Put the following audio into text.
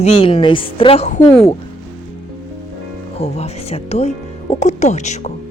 Вільний, страху. Ховався той у куточку.